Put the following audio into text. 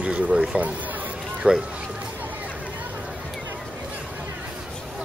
These are very fun to create.